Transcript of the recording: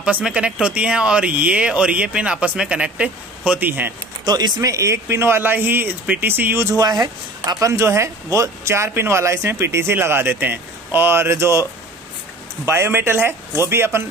आपस में कनेक्ट होती हैं और ये और ये पिन आपस में कनेक्ट होती हैं। तो इसमें एक पिन वाला ही पीटीसी यूज हुआ है, अपन जो है वो 4 पिन वाला इसमें पीटीसी लगा देते हैं। और जो बायोमेटल है वो भी अपन